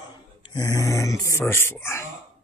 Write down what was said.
And first floor.